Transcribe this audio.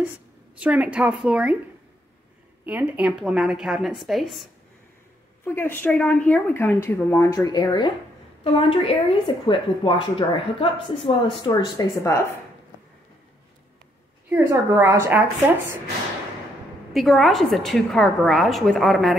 Ceramic tile flooring and ample amount of cabinet space. If we go straight on here, we come into the laundry area. The laundry area is equipped with washer dryer hookups as well as storage space above. Here's our garage access. The garage is a two-car garage with automatic